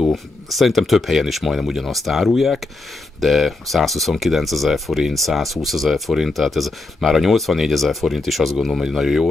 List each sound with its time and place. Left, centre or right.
0.0 s speech: centre